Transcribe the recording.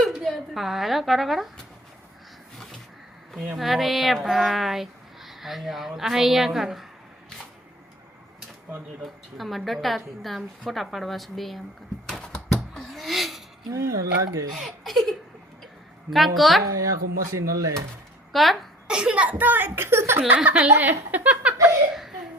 હાલો, કરો કરો. એમ ન અરે થાય. ભાઈ. અહીંયા આવો તો. અહીંયા કર. હજી નથી. આમાં ડટા આમ ફોટા પાડવા છે બે, આમ કર. હમ, લાગે. નો કા કર? થાય, આખું મશીન હલે. કર. લે.